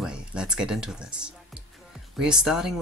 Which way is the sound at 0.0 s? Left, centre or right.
Centre.